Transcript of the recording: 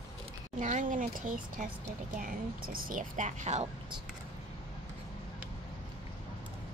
Now I'm going to taste test it again to see if that helped.